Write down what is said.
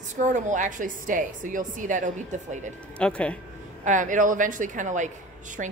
Scrotum will actually stay, so you'll see that it'll be deflated. Okay. It'll eventually kind of like shrink.